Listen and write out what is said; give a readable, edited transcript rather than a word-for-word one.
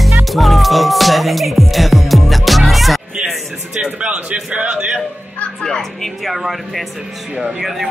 24/7, if you ever monotonous. Yes, it's a test of balance. You have to go out there. Yeah. MTI rite of passage. Yeah. You gotta do.